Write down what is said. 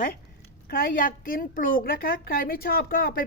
ใครอยากกินปลูกนะคะ ใครไม่ชอบก็ไป